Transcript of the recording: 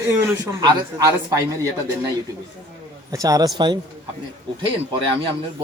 RS ফাইমের ইয়েটা দেন না ইউটিউবে। আচ্ছা, RS 5। আপনি উঠেন, পরে আমি আপনার।